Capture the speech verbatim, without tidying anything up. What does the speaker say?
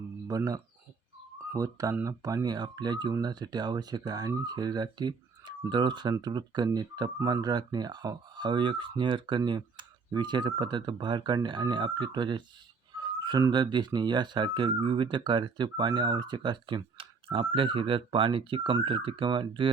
बनवताना पाणी आपल्या जीवनासाठी आवश्यक आहे आणि शरीरातील द्रव संतुलित करणे, तापमान राखणे, अवयव स्नेहन करणे, विषारी पदार्थ बाहेर काढणे आणि आपली त्वचा सुंदर दिसणे यासारख्या विविध कार्यासाठी पाणी आवश्यक असते. आपल्या शरीरात पाण्याची कमतरता किंवा.